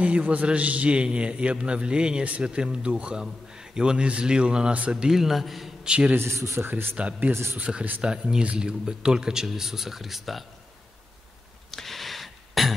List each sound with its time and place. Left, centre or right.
0.0 s a man's voice: right
5.0 s a man's voice: centre
5.9 s a man's voice: right
6.1 s a man's voice: right
6.7 s speech: right
7.0 s a man's voice: right
8.0 s speech: centre
11.7 s a sound: centre